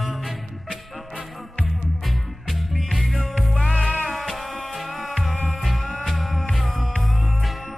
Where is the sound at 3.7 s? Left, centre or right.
Left.